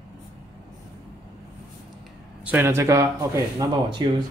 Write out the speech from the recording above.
所以呢，这个 OK，那么我就。